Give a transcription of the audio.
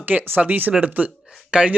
സതീശനെടുത്ത് കഴിഞ്ഞ.